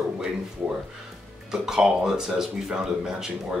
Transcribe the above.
We're waiting for the call that says we found a matching organ.